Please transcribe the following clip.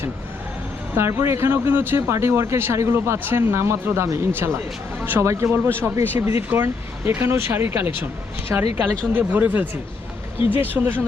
তারপরে এখানেও কিন্তু হচ্ছে পার্টি ওয়ার্কের শাড়িগুলো পাচ্ছেন নামমাত্র দামে ইনশাল্লাহ। সবাইকে বলবো শপে এসে ভিজিট করেন। এখানেও শাড়ির কালেকশন দিয়ে ভরে ফেলছি। কি যে সুন্দর সুন্দর।